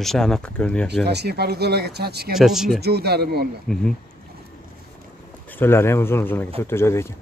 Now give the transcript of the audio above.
Aniq ko'rinyapti. Toshkent порода larga chachishgan, o'zimiz jovdari mollar. Tutalari ham uzun uzun ekan, to'rtta joyda ekan.